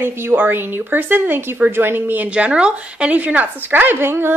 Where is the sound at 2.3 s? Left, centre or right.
Right.